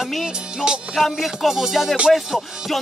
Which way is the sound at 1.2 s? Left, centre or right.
Centre.